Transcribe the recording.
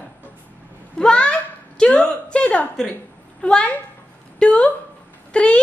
1 2 ചെയ്തോ. 3. 1 2 3.